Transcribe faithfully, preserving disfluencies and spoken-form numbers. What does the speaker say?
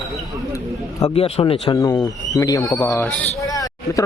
અગિયારસો ને છન્નું મીડિયમ કપાસ. મિત્રો.